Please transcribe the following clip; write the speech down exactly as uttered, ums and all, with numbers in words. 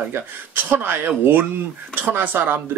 그러니까 천하의 온 천하 사람들.